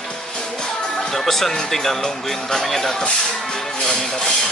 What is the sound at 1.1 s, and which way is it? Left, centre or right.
Speech, centre.